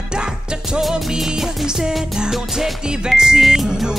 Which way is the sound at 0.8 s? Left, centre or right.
Centre.